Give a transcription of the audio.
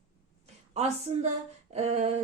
Aslında.